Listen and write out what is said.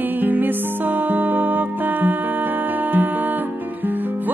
Me solta.